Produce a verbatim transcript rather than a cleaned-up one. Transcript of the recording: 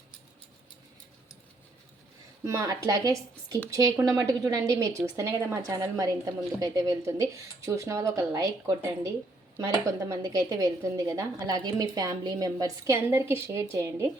మా అట్లాగే స్కిప్ చేయకుండా మటుకు చూడండి. మీరు చూస్తేనే కదా మా ఛానల్ మరింత ముందుకైతే వెళ్తుంది. చూసిన వాళ్ళు ఒక లైక్ కొట్టండి, మరి కొంతమందికి అయితే వెళ్తుంది కదా. అలాగే మీ ఫ్యామిలీ మెంబర్స్కి అందరికీ షేర్ చేయండి.